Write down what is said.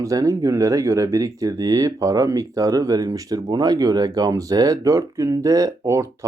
Gamze'nin günlere göre biriktirdiği para miktarı verilmiştir. Buna göre Gamze 4 günde orta.